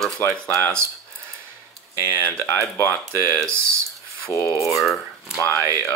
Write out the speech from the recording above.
Butterfly clasp, and I bought this for my